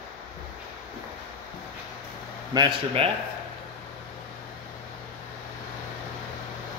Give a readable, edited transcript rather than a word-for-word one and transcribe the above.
Master bath.